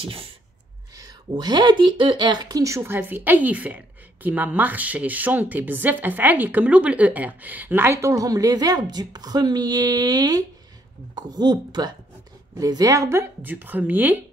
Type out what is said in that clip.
وهذه ER كي نشوفها في اي فعل كيما marcher، chanter، بزاف أفعال يكملوا بال ER، نعيطوا لهم les verbes du premier groupe، les verbes du premier.